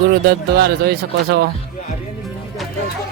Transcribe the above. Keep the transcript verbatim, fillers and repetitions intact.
ગુરુદત્ત દ્વાર જોઈ શકો છો.